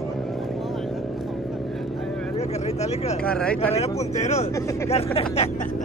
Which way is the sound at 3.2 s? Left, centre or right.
Centre.